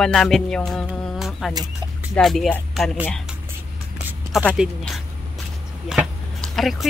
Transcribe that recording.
Namin yung ano, daddy, ano niya, kapatid niya. So, yeah. Aray ko.